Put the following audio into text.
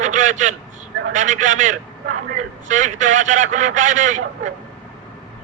রয়েছেন বাণীগ্রামের। সেফ দেওয়া ছাড়া কোনো উপায় নেই।